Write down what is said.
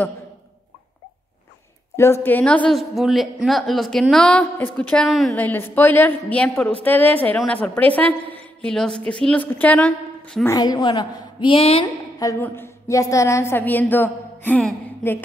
Los que no escucharon el spoiler, bien por ustedes, era una sorpresa. Y los que sí lo escucharon, pues mal, bueno, bien, ya estarán sabiendo de